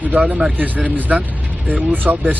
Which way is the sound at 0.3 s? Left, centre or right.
Right.